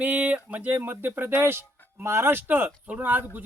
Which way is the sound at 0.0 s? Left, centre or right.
Right.